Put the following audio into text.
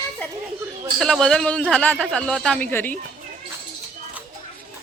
चला, वजन मधून झाला, आता चाललो आता आम्ही घरी.